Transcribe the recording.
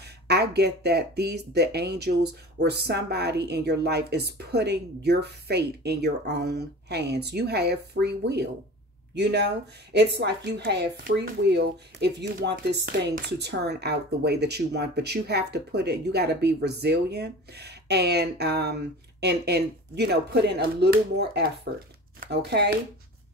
I get that the angels or somebody in your life is putting your fate in your own hands. You have free will. You know, it's like you have free will if you want this thing to turn out the way that you want, but you have to put it, you got to be resilient and, you know, put in a little more effort. Okay.